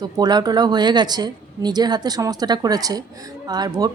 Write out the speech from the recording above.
তো পোলাও টোলাও হয়ে গেছে, নিজের হাতে সমস্তটা করেছে। আর ভোট।